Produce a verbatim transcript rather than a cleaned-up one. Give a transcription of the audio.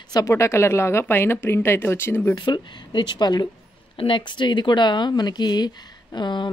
సపోటా colour లాగా పైన print అయితే వచ్చింది. బ్యూటిఫుల్ రిచ్ పళ్ళు. నెక్స్ట్ ఇది కూడా మనకి.